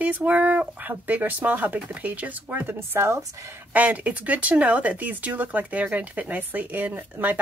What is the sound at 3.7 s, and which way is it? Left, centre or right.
A woman's voice, right.